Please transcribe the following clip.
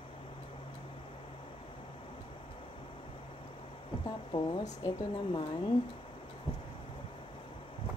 Tapos, ito naman,